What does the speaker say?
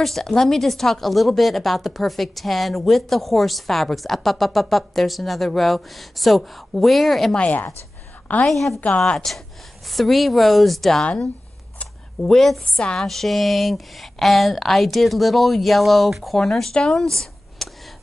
First, let me just talk a little bit about the Perfect 10 with the horse fabrics. Up, up, up, up, up. There's another row. So where am I at? I have got 3 rows done with sashing, and I did little yellow cornerstones.